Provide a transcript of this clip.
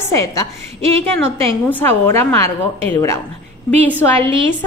Receta y que no tenga un sabor amargo el brownie. Visualiza.